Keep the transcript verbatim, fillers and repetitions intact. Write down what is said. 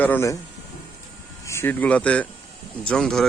কারণে শীটগুলাতে জং ধরে।